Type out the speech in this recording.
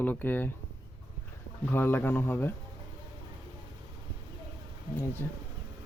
গুলোকে ঘর লাগানো হবে। এই যে।